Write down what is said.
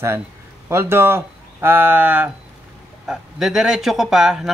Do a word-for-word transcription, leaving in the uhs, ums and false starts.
Although, uh, uh, dediretso ko pa ng